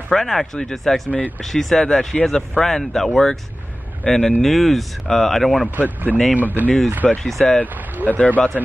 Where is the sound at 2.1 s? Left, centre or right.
Centre.